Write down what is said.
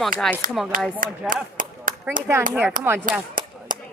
Come on, guys. Come on, guys. Come on, Jeff. Bring it down here. Come on, Jeff.